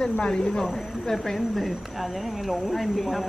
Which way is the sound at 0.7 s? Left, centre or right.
Centre.